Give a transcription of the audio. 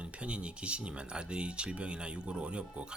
편인이 기신이면 아들이 질병이나 유고로 어렵고.